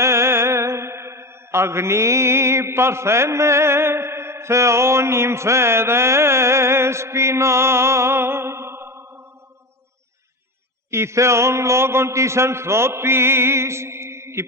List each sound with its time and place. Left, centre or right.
0.0 s mantra: right
10.9 s a man's voice: right